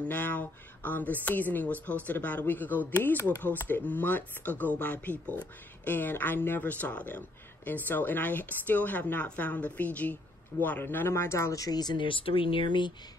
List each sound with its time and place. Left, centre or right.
0.1 s speech: left